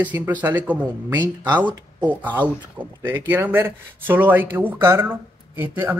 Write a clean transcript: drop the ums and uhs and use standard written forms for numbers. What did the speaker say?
Siempre sale como main out o out, como ustedes quieran ver. Solo hay que buscarlo. Este.